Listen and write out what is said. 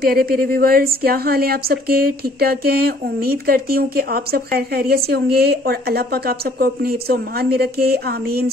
प्यारे प्यारे व्यूअर्स, क्या हाल है आप सबके? ठीक ठाक हैं? उम्मीद करती हूँ कि आप सब खैर खैरियत से होंगे और अल्लाह पाक आप सबको अपने हिफ्ज़ व अमान में रखे, आमीन।